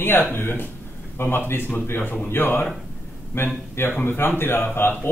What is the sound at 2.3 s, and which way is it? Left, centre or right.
Speech, left.